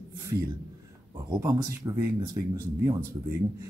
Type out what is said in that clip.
Viel. Europa muss sich bewegen, deswegen müssen wir uns bewegen.